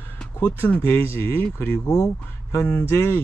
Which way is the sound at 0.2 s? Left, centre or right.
Centre.